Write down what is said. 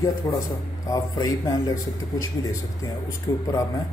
या थोड़ा सा आप फ्राई पैन ले सकते, कुछ भी ले सकते हैं। उसके ऊपर आप मैं।